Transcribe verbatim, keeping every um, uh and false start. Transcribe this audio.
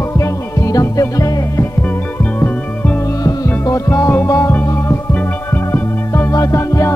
Keng chi dam pe le sot khao bang. Ka wa sam.